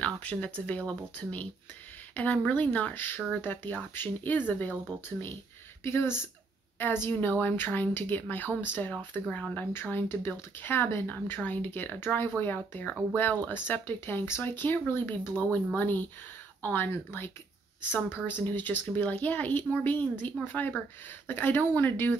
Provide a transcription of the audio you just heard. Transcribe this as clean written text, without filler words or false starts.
Option that's available to me. And I'm really not sure that the option is available to me because, as you know, I'm trying to get my homestead off the ground. I'm trying to build a cabin. I'm trying to get a driveway out there, a well, a septic tank. So I can't really be blowing money on like some person who's just gonna be like, yeah, eat more beans, eat more fiber. Like, I don't want to do